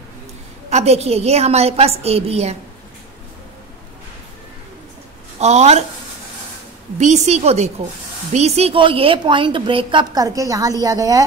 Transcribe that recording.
अब देखिए ये हमारे पास AB है और BC को देखो, BC को ये पॉइंट ब्रेकअप करके यहाँ लिया गया है।